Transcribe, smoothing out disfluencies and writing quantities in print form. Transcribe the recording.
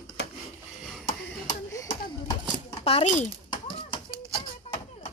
Pari.